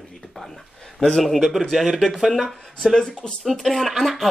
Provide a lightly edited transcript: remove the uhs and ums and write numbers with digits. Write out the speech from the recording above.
ይግባአና። ነዚ ንክንገብር እግዚኣብሔር ደግፈና። ስለዚ ቁስጥንጥንያ ንዓና።